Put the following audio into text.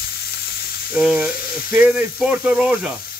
Sene iz Portoroža.